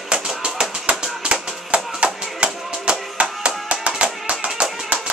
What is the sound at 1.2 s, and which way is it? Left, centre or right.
Tap, right.